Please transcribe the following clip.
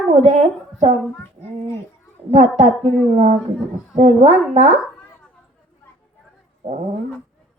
त्यामुळे भारतातील सर्वांना.